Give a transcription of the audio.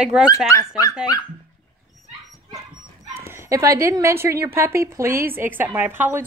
They grow fast, don't they? If I didn't mention your puppy, please accept my apologies.